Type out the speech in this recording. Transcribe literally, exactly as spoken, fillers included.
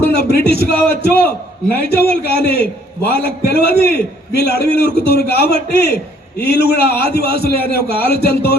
ఇప్పుడున్న బ్రిటిష్ కావచ్చు, నైజములు కానీ వాళ్ళకి తెలియదు వీళ్ళు అడవిలో ఉరుకుతున్నారు కాబట్టి వీళ్ళు కూడా ఆదివాసులే అనే ఒక ఆలోచనతో.